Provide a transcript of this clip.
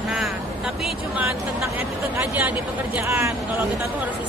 Nah, tapi cuma tentang attitude aja di pekerjaan. Kalau kita tuh harus.